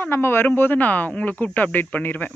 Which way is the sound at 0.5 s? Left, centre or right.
Left.